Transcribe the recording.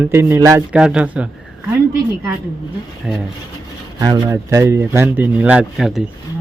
ઘંટીની લાજ કાઢો છો? ઘંટીની કાઢું. હે, હાલો, આજ થઈ ઘંટીની લાજ કાઢી.